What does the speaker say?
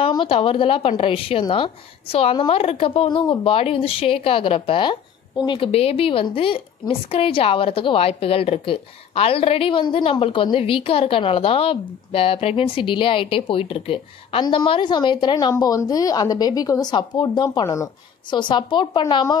தவறுதலாக பண்ணுற விஷயந்தான். ஸோ அந்த மாதிரி இருக்கப்போ வந்து உங்கள் பாடி வந்து ஷேக் ஆகுறப்ப உங்களுக்கு பேபி வந்து மிஸ்கரேஜ் ஆகிறதுக்கு வாய்ப்புகள் இருக்குது. ஆல்ரெடி வந்து நம்மளுக்கு வந்து வீக்காக இருக்கனால தான் ப்ரெக்னென்சி டிலே ஆகிட்டே போயிட்டுருக்கு. அந்த மாதிரி சமயத்தில் நம்ம வந்து அந்த பேபிக்கு வந்து சப்போர்ட் தான் பண்ணணும். ஸோ சப்போர்ட் பண்ணாமல்